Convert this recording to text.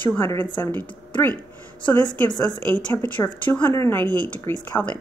273. So this gives us a temperature of 298 degrees Kelvin.